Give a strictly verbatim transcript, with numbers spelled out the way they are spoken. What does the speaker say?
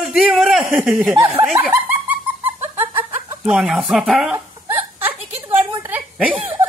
ती मरे. Thank you. तूं आनी हसता? आनी कित गोड म्हण रे?